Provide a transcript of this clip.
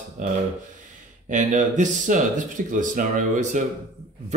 And this particular scenario is a